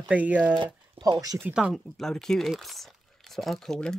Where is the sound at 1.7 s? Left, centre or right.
Centre.